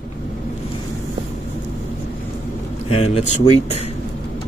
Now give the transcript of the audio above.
And let's wait.